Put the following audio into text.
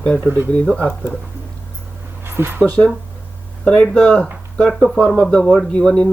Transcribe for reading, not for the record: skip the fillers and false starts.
Comparative degree ಇದು ಆಗ್ತದೆ. Sixth question, write the correct form of the word given in.